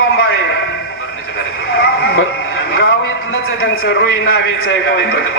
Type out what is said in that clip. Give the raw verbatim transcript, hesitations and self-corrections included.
अंबाळे. गाव इथलंच आहे त्यांचं, रुई नावीच आहे कोणतं.